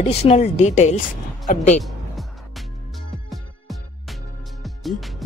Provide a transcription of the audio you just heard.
Additional details update.